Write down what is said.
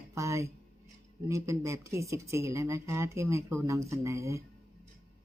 ไป นี่เป็นแบบที่14แล้วนะคะ ที่แม่ครูนำเสนอ